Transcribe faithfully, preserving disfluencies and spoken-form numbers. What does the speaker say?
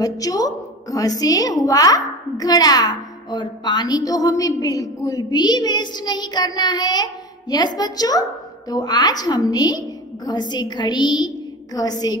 बच्चों, घ से हुआ घड़ा और पानी तो हमें बिल्कुल भी वेस्ट नहीं करना है। यस बच्चों, तो आज हमने घ से घड़ी, घ से।